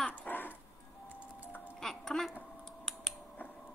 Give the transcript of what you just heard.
Come on.